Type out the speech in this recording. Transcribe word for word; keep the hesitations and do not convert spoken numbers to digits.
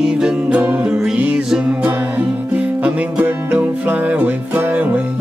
Even know the reason why. Hummingbird, don't fly away, fly away.